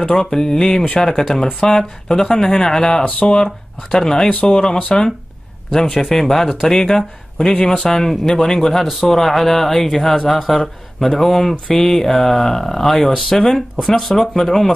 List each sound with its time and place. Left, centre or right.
0.1 s speech: centre
3.1 s speech: left
3.9 s speech: centre
5.9 s speech: centre; by 7.9 s left
7.9 s speech: centre